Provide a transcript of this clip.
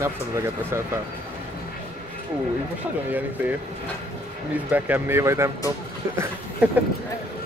Napszemüveget veszel fel. Ú, így most nagyon ilyen izé, Miss Beckhamné, vagy nem tudom.